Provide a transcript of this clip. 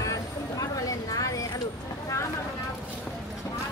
ကျမတို့လည်းနားတယ်အဲ့လိုနားမှမနာ။